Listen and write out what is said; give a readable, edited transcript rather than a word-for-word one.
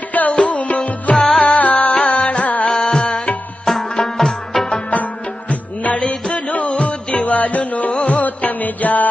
کوو مونږ دواړه، نړېدلو دیوالونو ته مې.